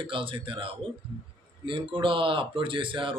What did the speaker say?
Calls అయితే రావు. నేను కూడా అప్లోడ్ చేసా.